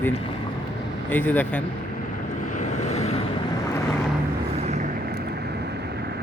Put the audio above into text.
দিন। এই যে দেখেন।